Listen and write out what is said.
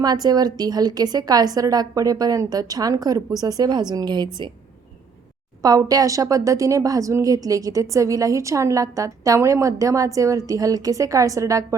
आचेवरती हलकेसे काळसर डाग पडेपर्यंत छान खरपूस असे भाजून घ्यायचे. पावटे अशा पद्धतीने भाजून घेतले की ते चवीलाही छान लागतात, त्यामुळे मध्यम आचेवरती हलकेसे काळसर डाग.